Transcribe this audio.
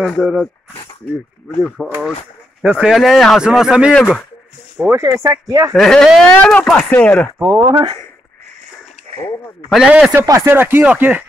Andando de volta. Eu sei, olha aí, Raul, nosso amigo. Poxa, esse aqui, ó. É, meu parceiro. Porra. Olha aí, seu parceiro aqui, ó. Aqui.